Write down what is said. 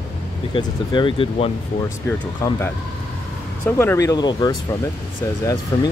because it's a very good one for spiritual combat. So I'm going to read a little verse from it. It says, "As for me,